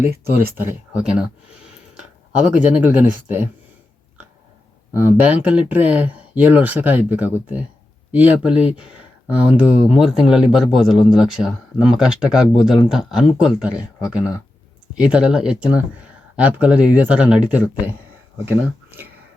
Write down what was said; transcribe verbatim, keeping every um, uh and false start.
ತೋರಿಸ್ತಾರೆ, ಓಕೆನಾ? ಆವಾಗ ಜನಗಳಿಗೆ ಅನಿಸುತ್ತೆ, ಬ್ಯಾಂಕಲ್ಲಿಟ್ಟರೆ ಏಳು ವರ್ಷ ಕಾಯಬೇಕಾಗುತ್ತೆ, ಈ ಆ್ಯಪಲ್ಲಿ ಒಂದು ಮೂರು ತಿಂಗಳಲ್ಲಿ ಬರ್ಬೋದಲ್ಲ ಒಂದು ಲಕ್ಷ, ನಮ್ಮ ಕಷ್ಟಕ್ಕಾಗ್ಬೋದಲ್ಲ ಅಂತ ಅಂದ್ಕೊಳ್ತಾರೆ, ಓಕೆನಾ? ಈ ಥರ ಎಲ್ಲ ಹೆಚ್ಚಿನ ಆ್ಯಪ್ಗಳಲ್ಲಿ ಇದೇ ಥರ ನಡೀತಿರುತ್ತೆ, ಓಕೆನಾ?